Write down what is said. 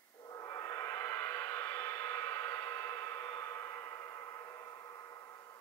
(no speech)